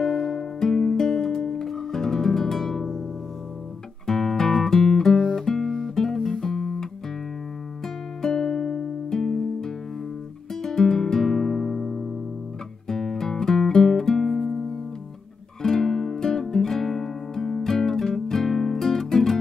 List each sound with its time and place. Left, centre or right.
0.0 s music: centre
4.0 s music: centre
8.2 s music: centre
15.6 s music: centre